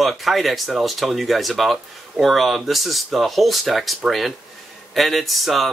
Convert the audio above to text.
Kydex that I was telling you guys about, or this is the Holstex brand, and it's